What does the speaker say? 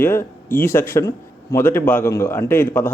ఈ సెక్షన్ మొదటి భాగంగా అంటే ఇది.